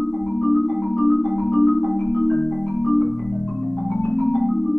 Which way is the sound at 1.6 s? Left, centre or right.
Centre.